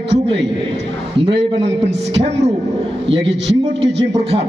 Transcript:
Khublei, hynrei ban nang pynskhem ruh ïa ki jingmut ki jingpyrkhat.